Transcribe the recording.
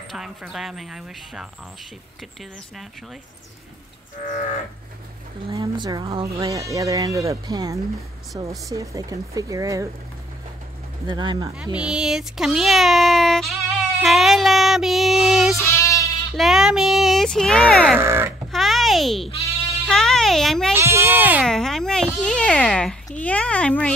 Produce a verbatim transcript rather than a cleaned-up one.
Time for lambing. I wish uh, all sheep could do this naturally. The lambs are all the way at the other end of the pen, so we'll see if they can figure out that I'm up here. Lambies, come here. Hi, lambies. Lambies, here. Hi. Hi, I'm right here. I'm right here. Yeah, I'm right.